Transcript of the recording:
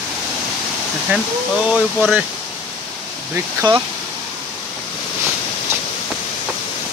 দেখেন ওই উপরে বৃক্ষ।